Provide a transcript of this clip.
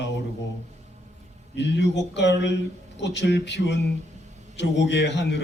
오르고 인류 국가를 꽃을 피운 조국의 하늘을.